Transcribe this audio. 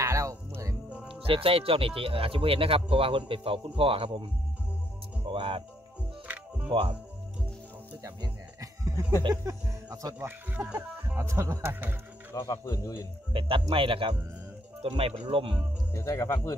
แล้วมื้อนี้ เชฟไส้เจ้านี่ที่อาจจะบ่เห็นนะครับ เพราะว่าเพิ่นไปเฝ้าคุณพ่อครับผม เพราะว่าคุณพ่อ คือจำแห้งแท้ เอาสดบ่ เอาสดบ่ รอพักฟื้นอยู่ยิน ไปตัดไม้แล้วครับ ต้นไม้มันล้ม เดี๋ยวใส่กับพักฟื้น